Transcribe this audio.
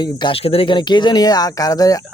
ঘাস ক্ষেতের এখানে কে জানি কারা।